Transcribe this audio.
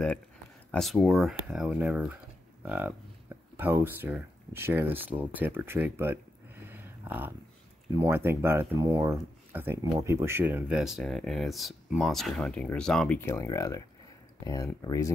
That I swore I would never post or share this little tip or trick, but the more I think about it, the more I think more people should invest in it, and it's monster hunting, or zombie killing rather. And the reason